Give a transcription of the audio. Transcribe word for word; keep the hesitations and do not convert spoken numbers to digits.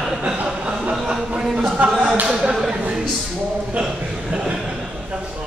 Hello, my name is Glenn. I'm very, very small.